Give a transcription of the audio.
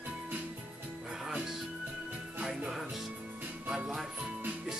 My hands are in your hands. My life is